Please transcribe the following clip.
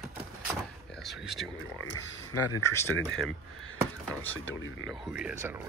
Yeah, so he's the only one. Not interested in him. I honestly don't even know who he is. I don't